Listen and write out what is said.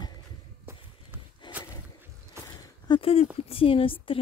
Atât de puțină.